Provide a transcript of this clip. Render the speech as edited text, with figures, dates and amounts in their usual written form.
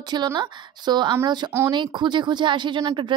ছিল না। সো আমরা হচ্ছে অনেক খুঁজে খুঁজে আরশির জন্য একটা ড্রেস।